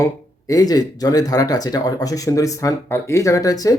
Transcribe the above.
এই যে জলের ধারাটা আছে, এটা অশোক সুন্দরী স্থান। আর এই জায়গাটা হচ্ছে।